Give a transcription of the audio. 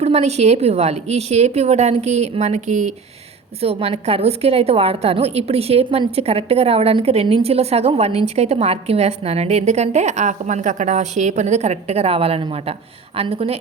ఇప్పుడు మన షేప్ ఇవ్వాలి. ఈ షేప్ ఇవ్వడానికి మనకి కర్వ్ స్కేల్ అయితే వాడతాను. ఇప్పుడు ఈ షేప్ మంచి కరెక్ట్గా రావడానికి 2 ఇంచుల సగం 1 ఇంచుకి అయితే మార్కింగ్ వేస్తున్నానండి. ఎందుకంటే మనకి అక్కడ షేప్ అనేది కరెక్ట్గా రావాలన్నమాట. అందుకనే.